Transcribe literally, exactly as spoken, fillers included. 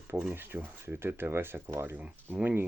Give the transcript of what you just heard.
Повністю світити весь акваріум. Мені.